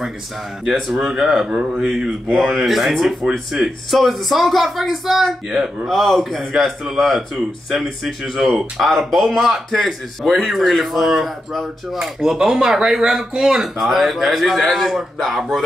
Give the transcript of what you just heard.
Frankenstein. Yeah, it's a real guy, bro. He was born in 1946. So is the song called Frankenstein? Yeah, bro. Oh, okay. This guy's still alive, too. 76 years old. Out of Beaumont, Texas. Where he really from? That, brother, chill out. Well, Beaumont right around the corner. Nah, that's just, nah, bro.